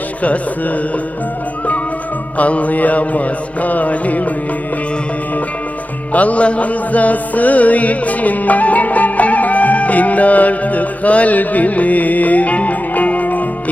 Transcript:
Başkası anlayamaz halimi. Allah rızası için dinle artık kalbimi.